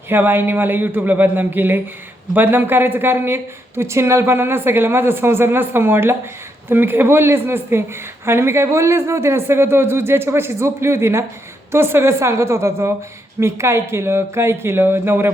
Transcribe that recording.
ह्या बाईने मला यूट्यूबला बदनाम केले. बदनाम करायचं कारण एक, तू छिन्नलपणा नसता केला, माझा संसार नसता मोडला तर मी काही बोललेच नसते. आणि मी काही बोललेच नव्हते ना. सगळं तो जो ज्याच्यापाशी झोपली होती ना, तो सगळं सांगत होता तो, मी काय केलं काय केलं नवऱ्या.